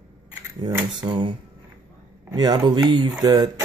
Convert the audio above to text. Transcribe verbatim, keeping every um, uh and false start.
Yeah, so, yeah, I believe that.